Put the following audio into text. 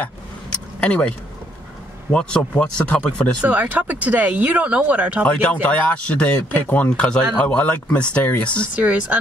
Anyway, what's up? What's the topic for this week? So our topic today, you don't know what our topic is I don't. I asked you to pick one because I like mysterious. Mysterious.